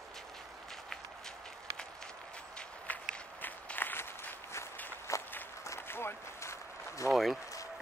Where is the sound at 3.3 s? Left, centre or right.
Left.